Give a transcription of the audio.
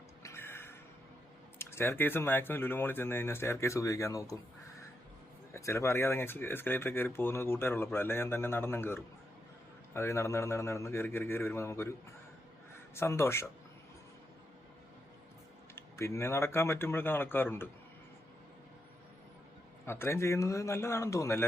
Stair case maximum ലുലുമാളിൽ ചെന്ന് കഴിഞ്ഞാൽ stair case ഉപയോഗിക്കാൻ നോക്കും. ചിലപ്പോൾ അറിയാതെ എസ്കലേറ്റർ കയറി പോകുന്നത് കൂട്ടുകാരുള്ളപ്പോഴല്ല, ഞാൻ തന്നെ നടന്നും കയറും. അതുവഴി നടന്ന് നടന്ന് നടന്ന് നടന്ന് കയറി കയറി കയറി വരുമ്പോൾ നമുക്കൊരു സന്തോഷം. പിന്നെ നടക്കാൻ പറ്റുമ്പോഴൊക്കെ നടക്കാറുണ്ട്. അത്രയും ചെയ്യുന്നത് നല്ലതാണെന്ന് തോന്നുന്നു.